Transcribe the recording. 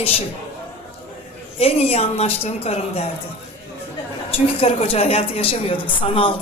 Eşim. En iyi anlaştığım karım derdi. Çünkü karı koca hayatı yaşamıyorduk, sanaldı.